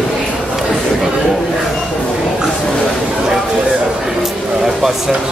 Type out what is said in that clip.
Vai passando.